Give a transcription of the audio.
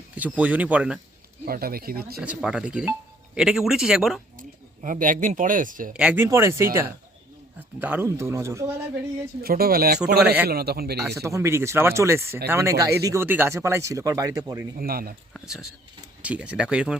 কিছু প্রয়োজনই পড়ে না। পাটা দেখিয়ে দিচ্ছি। আচ্ছা, পাটা দেখিয়ে দে। এটা কি উড়েছিস একবারও? হ্যাঁ, একদিন পরে এসছে। একদিন পরে সেইটা দারুণ তো নজর। ছোটবেলায় এক ছোটবেলায় ছিল না, তখন বেরিয়ে গেছিল। আচ্ছা, তখন বেরিয়ে গেছিল, আবার চলে এসেছে। তার মানে একদিন পরে। এদিকে ওদিকে গাছে পালাই ছিল, কারণ বাড়িতে পড়েনি। না না। আচ্ছা আচ্ছা, ঠিক আছে। দেখো এরকম।